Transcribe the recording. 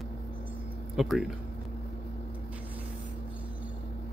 Upgrade.